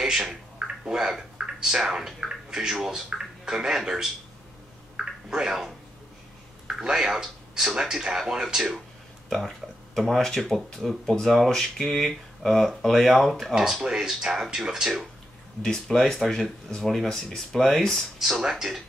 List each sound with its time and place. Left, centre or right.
0.0 s speech: centre
4.9 s a sound: centre
6.7 s speech: centre
9.3 s speech: centre
15.6 s speech: centre
18.4 s speech: centre